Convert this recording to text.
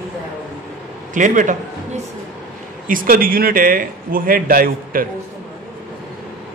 Clear बेटा? Yes sir. इसका जो यूनिट है वो है डायोप्टर।